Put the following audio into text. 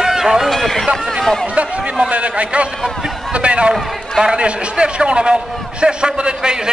Maar hoe verstapt er iemand lelijk. Hij kan zich op de been houden. Maar het is Stef Schoneveld, 672.